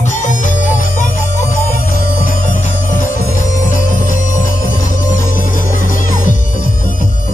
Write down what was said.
(no speech)